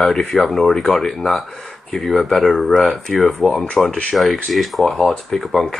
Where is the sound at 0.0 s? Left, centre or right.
Centre.